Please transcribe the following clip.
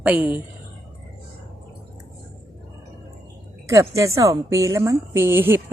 ปี เกือบจะ2 ปีแล้วมั้งปี